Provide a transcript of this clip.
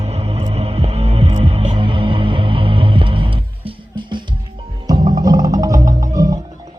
(no speech)